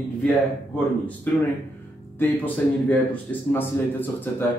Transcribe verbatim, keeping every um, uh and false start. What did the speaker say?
Dvě horní struny, ty poslední dvě, prostě s nima si dělejte, co chcete.